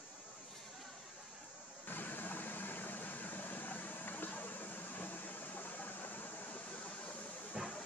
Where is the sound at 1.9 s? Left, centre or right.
Left.